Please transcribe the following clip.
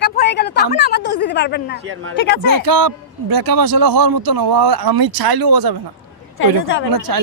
হয়ে গেল, তখন আমার দোষ দিতে পারবেন না, ঠিক আছে? ব্রেকআপ আসলে হওয়ার মতো না, আমি চাইলেও হওয়া যাবে না। চাইলেও যাবে না।